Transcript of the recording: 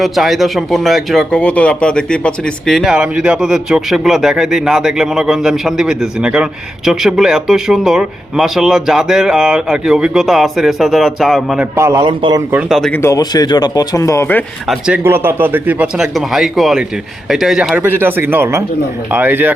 চাহিদা সম্পন্ন এক জোড়া কবুতর আপনারা দেখতেই পাচ্ছেন স্ক্রিনে। আর আমি যদি আপনাদের চোখ শেপগুলো দেখাই দিই, না দেখলে মনে করেন যে আমি শান্তি পাইতেছি না, কারণ চোখ শেপগুলো এত সুন্দর মাশাআল্লাহ। যাদের আর কি অভিজ্ঞতা আছে, রেসার যারা মানে লালন পালন করেন তাদের কিন্তু অবশ্যই এই জোড়াটা পছন্দ হবে। আর চেকগুলো তো আপনারা দেখতেই পাচ্ছেন একদম হাই কোয়ালিটির। এটা এই যে হারপে যেটা আছে কি নর না? আর এই যে।